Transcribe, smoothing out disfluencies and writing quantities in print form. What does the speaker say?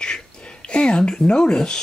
And notice